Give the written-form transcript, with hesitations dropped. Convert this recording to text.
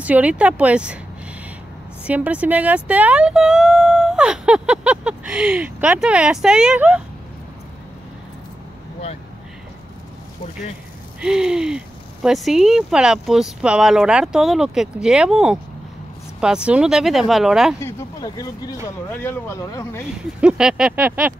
Y ahorita pues siempre se me gasté algo. ¿Cuánto me gasté, viejo? Why? ¿Por qué? Pues sí, para valorar todo lo que llevo. Pues uno debe de valorar. ¿Y tú para qué lo quieres valorar? Ya lo valoraron ellos.